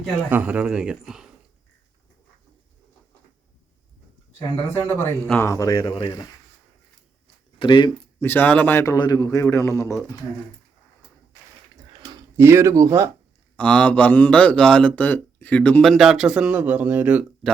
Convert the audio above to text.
ആ, ഒരാൾക്ക് നിൽക്കാം. എൻട്രൻസ് കണ്ടാ പറയില്ല. ആ, പറയാ. ഇത്രയും വിശാലമായിട്ടുള്ളൊരു ഗുഹ ഇവിടെ ഉണ്ടെന്നുള്ളത്. ഈ ഒരു ഗുഹ പണ്ട് കാലത്ത് ഹിഡുംബൻ രാക്ഷസൻ എന്ന് പറഞ്ഞൊരു